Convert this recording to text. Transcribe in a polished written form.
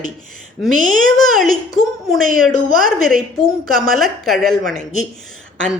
மேவ அளிக்கும் முனையடுவார் விரை பூங்கமல கழல் வணங்கி. அந்த